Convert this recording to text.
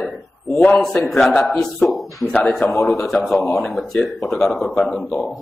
Wong sing berangkat isuk, misalnya jam 8 atau jam 9 ning masjid padha karo korban unta.